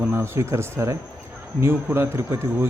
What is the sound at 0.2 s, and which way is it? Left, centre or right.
Speech, right.